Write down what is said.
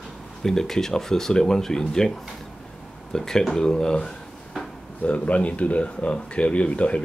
Bring the cage up first so that once we inject, the cat will run into the carrier without having.